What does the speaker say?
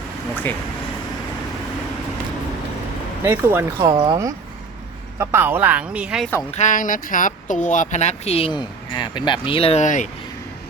โอเค ในส่วนของ กระเป๋าหลังมีให้สองข้างนะครับ ตัวพนักพิงเป็นแบบนี้เลย